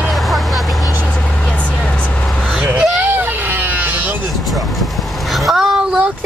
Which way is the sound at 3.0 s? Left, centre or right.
Right.